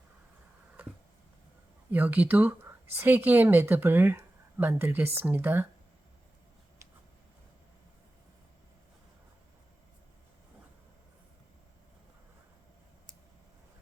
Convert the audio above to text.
여기도 3개의 매듭을 만들겠습니다.